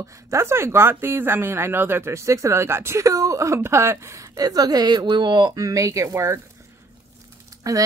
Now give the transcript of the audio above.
That's why I got these. I mean, I know that there's 6 and I only got 2, but it's okay. We will make it work. And then